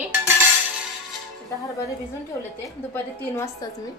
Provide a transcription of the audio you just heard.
आता हरभरे भिजून ठेवले ते दुपारी 3 वाजताच मी.